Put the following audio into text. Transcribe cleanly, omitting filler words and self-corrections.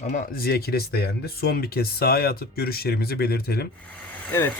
Ama Ziya Kiles de yendi. Son bir kez sahaya atıp görüşlerimizi belirtelim. Evet.